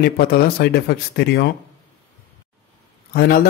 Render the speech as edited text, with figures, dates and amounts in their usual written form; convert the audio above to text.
பண்ணி பார்த்தா தான் சைடு எஃபெக்ட்ஸ் தெரியும். அதனால தான்.